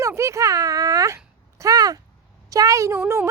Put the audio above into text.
หลวงพี่ขา ค่ะ ใช่หนู